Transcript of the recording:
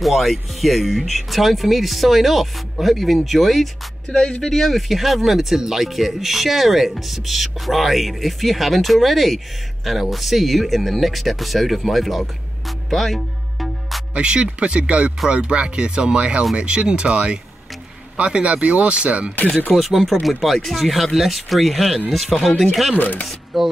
Quite huge. Time for me to sign off. I hope you've enjoyed today's video. If you have, remember to like it, share it, and subscribe if you haven't already. And I will see you in the next episode of my vlog. Bye. I should put a GoPro bracket on my helmet, shouldn't I? I think that'd be awesome. Because of course, one problem with bikes is you have less free hands for holding cameras.